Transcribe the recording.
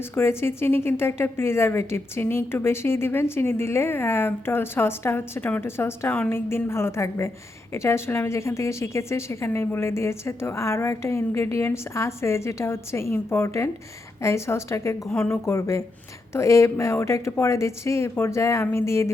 করেছি। চিনি কিন্তু একটা প্রিজারভেটিভ, চিনি একটু বেশিই দিবেন। চিনি দিলে সসটা হচ্ছে টমেটো সসটা অনেক দিন ভালো থাকবে। এটা আসলে আমি যেখান থেকে শিখেছি সেখানেই বলে দিয়েছে। তো আরও একটা ইনগ্রেডিয়েন্টস আছে যেটা হচ্ছে ইম্পর্টেন্ট, এই সসটাকে ঘন করবে। তো ওটা একটু পরে দিচ্ছি। এ পর্যায়ে আমি দিয়ে দিব।